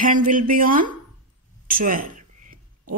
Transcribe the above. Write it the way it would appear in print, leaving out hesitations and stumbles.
Hand will be on 12.